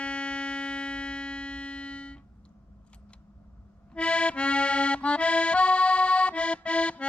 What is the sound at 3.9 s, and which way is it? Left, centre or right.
Accordion, left.